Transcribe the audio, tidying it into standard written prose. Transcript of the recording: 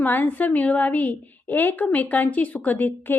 माणसं मिळवावी, एकमेकांची सुखदुःखे.